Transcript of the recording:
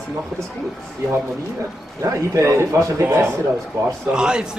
Sie machen das gut. Sie harmonieren. Ja, YB fast ein bisschen besser als Barca. Ah, jetzt.